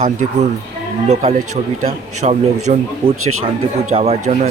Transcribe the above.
শান্তিপুর লোকালের ছবিটা, সব লোকজন উঠছে শান্তিপুর যাওয়ার জন্য।